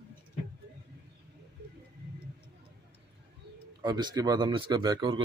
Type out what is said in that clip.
अब इसके बाद हमने इसका बैक कवर को।